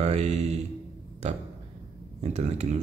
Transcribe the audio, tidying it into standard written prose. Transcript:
Vai tá entrando aqui no